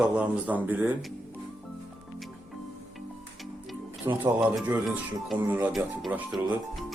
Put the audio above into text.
Otaqlarımızdan biri. Bütün otaqlarda gördüyünüz kimi kombin radiator quraşdırılıb.